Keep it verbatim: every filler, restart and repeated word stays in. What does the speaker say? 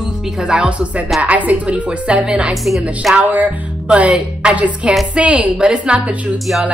Because I also said that I sing twenty-four seven, I sing in the shower, but I just can't sing. But it's not the truth, y'all.